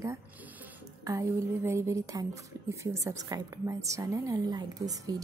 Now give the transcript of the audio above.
I will be very very thankful if you subscribe to my channel and like this video.